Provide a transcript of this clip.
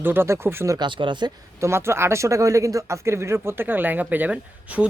দুটোতে খুব সুন্দর কাজ করা আছে। তো মাত্র 2800 টাকা হলে কিন্তু আজকের ভিডিওর প্রত্যেকটা লেহেঙ্গা পেয়ে যাবেন। শুধু।